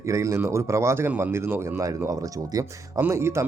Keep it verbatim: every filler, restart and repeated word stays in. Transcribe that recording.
ഇടയിൽ നിന്ന് ഒരു പ്രവാചകൻ വന്നിരുന്നോ എന്നായിരുന്നു അവരുടെ ചോദ്യം. അന്ന് ഈ.